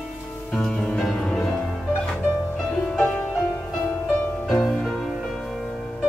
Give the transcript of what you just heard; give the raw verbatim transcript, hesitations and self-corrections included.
(no speech)